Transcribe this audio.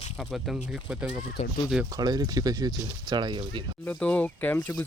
આ પતંગ, એક પતંગ આપણે ચડતું હતું, ખળે રિક્ષી કશું છે, ચડાઈ આવી. એટલે તો કેમ છે?